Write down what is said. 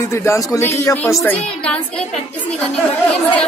Dance को लेकर या first time? मुझे डांस के लिए प्रैक्टिस नहीं करनी पड़ती है, मुझे।